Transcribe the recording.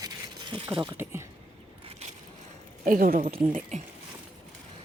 ఇక్కడ ఒకటి, ఇక్కడ ఒకటి ఉంది.